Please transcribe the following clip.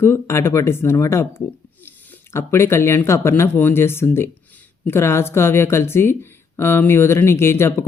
ఆట పట్టిస్తుంది అనమాట అప్పు. అప్పుడే కళ్యాణ్కి అపర్ణ ఫోన్ చేస్తుంది. ఇంకా రాజు కావ్య కలిసి మీ వదిన నీకేం చెప్పకుండా.